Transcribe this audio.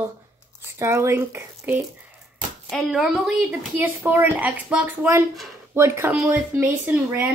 Starlink gate. And normally the PS4 and Xbox One would come with Mason.